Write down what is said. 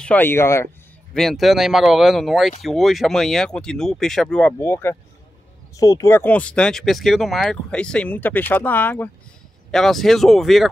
Isso aí, galera. Ventando aí, marolando norte hoje, amanhã continua, o peixe abriu a boca. Soltura constante, pesqueiro do Marco. É isso aí, muita peixada na água. Elas resolveram.